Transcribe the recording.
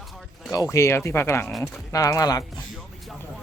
ก็โอเคครับที่พักหลังน่ารักน่ารัก